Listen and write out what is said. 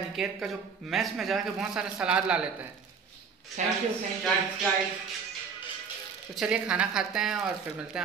अनिकेत का जो मेस में जाके बहुत सारा सलाद ला लेता है। Thank you, thank you. तो चलिए खाना खाते हैं और फिर मिलते हैं।